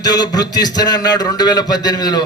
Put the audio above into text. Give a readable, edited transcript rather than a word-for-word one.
ఉద్యోగ భృతి ఇస్తానన్నాడు 2018లో.